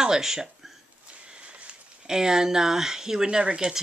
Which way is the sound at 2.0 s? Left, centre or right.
Centre.